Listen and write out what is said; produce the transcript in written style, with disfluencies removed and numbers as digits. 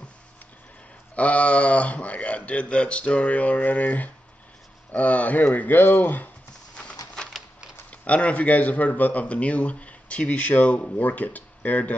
My God, did that story already. Here we go. I don't know if you guys have heard of the new TV show Work It. Aired